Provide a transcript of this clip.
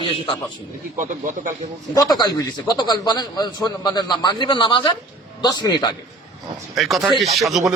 এসে তারপর শুনি। কি গতকালকে বলছে? গতকাল বলেছে, গতকাল মানে মানে মাগরিবের নামাজের 10 মিনিট আগে। এই কথা কি সাজু বলে?